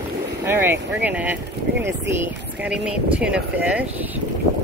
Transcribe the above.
All right, we're gonna see. Scotty made tuna fish.